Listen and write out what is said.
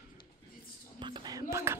Pak hem, pak hem.